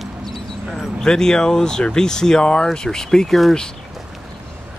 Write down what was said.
Videos or VCRs or speakers.